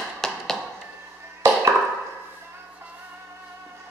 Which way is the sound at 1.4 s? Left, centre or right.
Right.